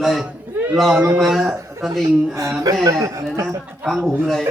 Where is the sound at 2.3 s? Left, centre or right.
Right.